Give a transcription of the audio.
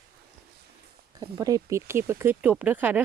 คันบ่ได้ปิดคลิปก็คือจบเด้อค่ะเด้อ